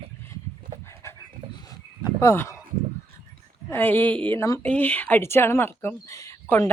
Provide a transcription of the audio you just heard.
അപ്പോൾ ഈ അടിച്ച ആൾ മറക്കും. കൊണ്ട.